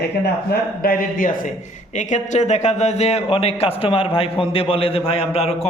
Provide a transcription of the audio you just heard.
এখানে আপনার ডাইরেক্ট দিয়ে আছে। এক্ষেত্রে দেখা যায় যে অনেক কাস্টমার ভাই ফোন দিয়ে বলে যে ভাই আমরা আরও কম।